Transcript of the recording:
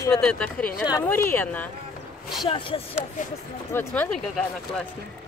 Вот эта хрень, это мурена. Сейчас, я посмотрю. Вот, смотри, какая она классная.